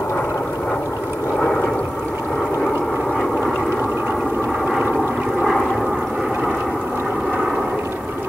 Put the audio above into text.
(no speech)